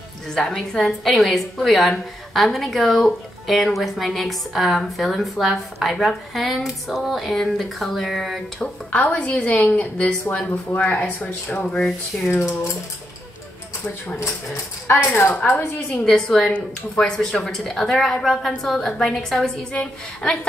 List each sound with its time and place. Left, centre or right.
0.3 s a woman's voice: centre
8.5 s a woman's voice: left
14.9 s speech: left
15.9 s a woman's voice: centre